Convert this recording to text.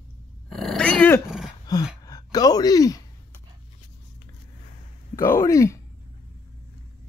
Goldie. Goldie.